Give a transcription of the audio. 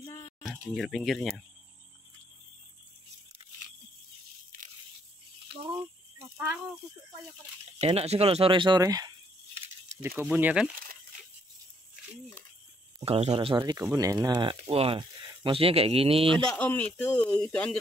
Nah, pinggir-pinggirnya. Enak sih kalau sore-sore di kebun ya kan? Kalau sore-sore di kebun enak. Wah, maksudnya kayak gini. Ada om itu.